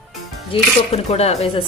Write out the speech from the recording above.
జీడిపప్పును కూడా.